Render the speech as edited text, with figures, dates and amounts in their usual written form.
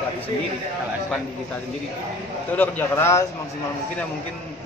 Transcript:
Sendiri, bukan di kita sendiri. Kita udah kerja keras maksimal mungkin ya, mungkin.